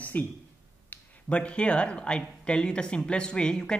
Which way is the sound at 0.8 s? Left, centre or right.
Left.